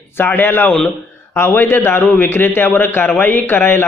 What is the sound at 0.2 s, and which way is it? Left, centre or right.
A man's voice, left.